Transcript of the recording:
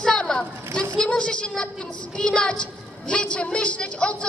Sama, więc nie muszę się nad tym spinać, wiecie, myśleć o co.